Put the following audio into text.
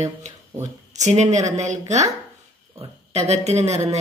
ഒച്ചിന് നിറം നൽകുക, ഒട്ടകത്തിന് നിറം.